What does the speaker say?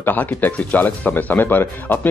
कहा कि टैक्सी चालक समय समय पर अपने।